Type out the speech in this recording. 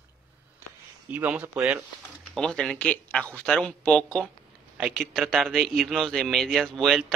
Y vamos a tener que ajustar un poco. Hay que tratar de irnos de medias vueltas.